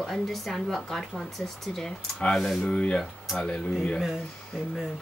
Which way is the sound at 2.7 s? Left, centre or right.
Centre.